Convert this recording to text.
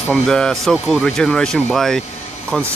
From the so-called regeneration by